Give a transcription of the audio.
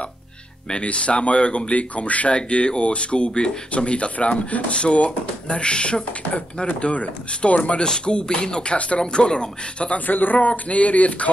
Men i samma ögonblick kom Shaggy och Scooby som hittat fram, så när Chuck öppnade dörren stormade Scooby in och kastade omkull honom så att han föll rakt ner i ett kar.